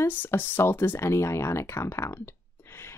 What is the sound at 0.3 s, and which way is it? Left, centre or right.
Speech, left.